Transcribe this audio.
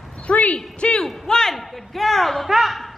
3, 2, 1. Good girl, look up.